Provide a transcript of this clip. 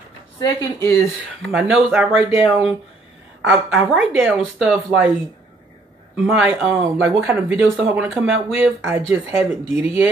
Second is my notes. I write down stuff like my like what kind of video stuff I want to come out with. I just haven't did it yet.